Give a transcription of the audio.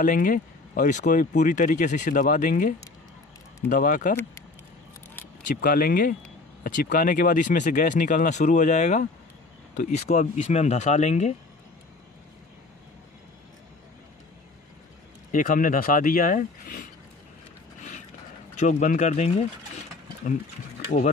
लेंगे और इसको पूरी तरीके से इसे दबा देंगे, दबा कर चिपका लेंगे। और चिपकाने के बाद इसमें से गैस निकलना शुरू हो जाएगा। तो इसको अब इसमें हम धंसा लेंगे। एक हमने धंसा दिया है, चोक बंद कर देंगे, ओवर।